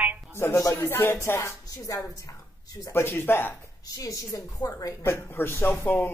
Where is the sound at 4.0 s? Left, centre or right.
Left.